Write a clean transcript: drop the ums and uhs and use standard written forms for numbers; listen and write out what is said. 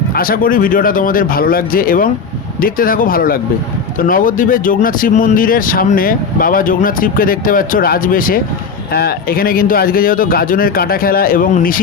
আশা করি ভিডিওটা তোমাদের ভালো লাগছে এবং দেখতে থাকো, ভালো লাগবে। তো নবদ্বীপের যোগনাথ শিব মন্দিরের সামনে বাবা যোগনাথ শিবকে দেখতে পাচ্ছ রাজবেশে। এখানে কিন্তু আজকে যেহেতু গাজনের কাটা খেলা এবং নিশি।